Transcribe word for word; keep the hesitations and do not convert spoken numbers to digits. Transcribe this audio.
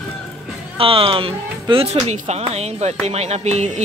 Um, boots would be fine, but they might not be.